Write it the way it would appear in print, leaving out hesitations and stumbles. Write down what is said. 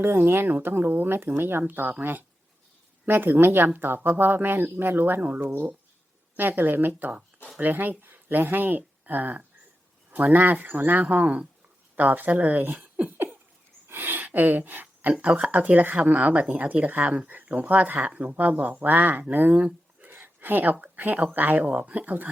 เรื่องนี้หนูต้องรู้แม่ถึงไม่ยอมตอบไง แม่ถึงไม่ยอมตอบก็เพราะแม่รู้ว่าหนูรู้ แม่ก็เลยไม่ตอบเลยให้ หัวหน้าห้องตอบซะเลย เออเอาทีละคำเอาแบบนี้เอาทีละคำหลวงพ่อถามหลวงพ่อบอกว่าหนึ่ง ให้เอากายออกให้เอา